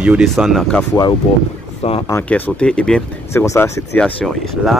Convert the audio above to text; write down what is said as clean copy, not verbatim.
Yo desann Kafou Ayewopò san kè sote, ebyen se konsa sitiyasyon ye. La.